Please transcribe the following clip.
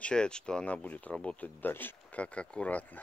Означает, что она будет работать дальше. Как аккуратно.